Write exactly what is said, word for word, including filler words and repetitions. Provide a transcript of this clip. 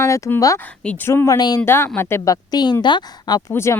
ಅಂದರೆ ತುಂಬ ವಿಜೃಂಭಣೆಯಿಂದ ಮತ್ತು ಭಕ್ತಿಯಿಂದ ಆ ಪೂಜೆ.